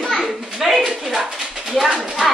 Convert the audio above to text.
Very good, Kira. Yeah.